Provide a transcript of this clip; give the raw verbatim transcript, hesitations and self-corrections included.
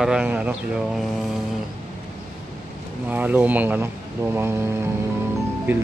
Parang ano, yung mga lumang ano, lumang building.